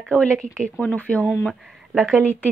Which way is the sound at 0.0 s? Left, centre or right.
Centre.